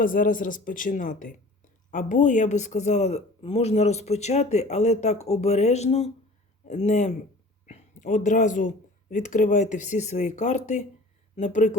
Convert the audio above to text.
Зараз розпочинати. Або, я би сказала, можна розпочати, але так обережно, не одразу відкривайте всі свої карти. Наприклад,